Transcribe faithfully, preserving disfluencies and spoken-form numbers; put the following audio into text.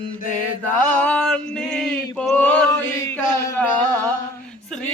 దాన్ని పోలికగా. శ్రీ.